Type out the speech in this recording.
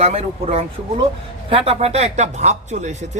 ড্রামের উপরের অংশগুলো ফেটা ফেটা একটা ভাব চলে এসেছে।